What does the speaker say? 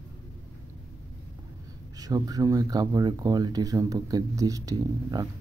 সবসময় কাপড়ের কোয়ালিটি সম্পর্কে দৃষ্টি রাখতে।